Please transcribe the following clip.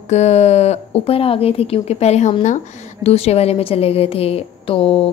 ऊपर आ गए थे क्योंकि पहले हम ना दूसरे वाले में चले गए थे, तो।